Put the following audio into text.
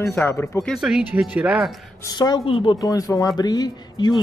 Abram, porque se a gente retirar, só alguns botões vão abrir e os